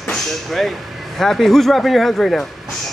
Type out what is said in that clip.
That's great. Happy. Who's wrapping your hands right now?